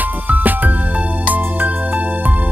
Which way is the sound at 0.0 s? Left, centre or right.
Right.